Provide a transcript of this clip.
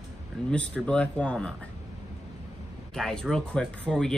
And Mr. Black Walnut. Guys, real quick, before we get